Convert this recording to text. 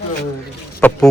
Pappu.